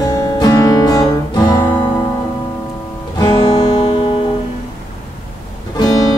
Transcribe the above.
(no speech)